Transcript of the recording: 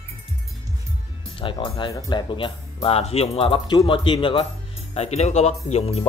Đây các bạn thấy rất đẹp luôn nha. Và sử dụng bắp chuối mỏ chim nha các bác. Đây, nếu có bác dùng.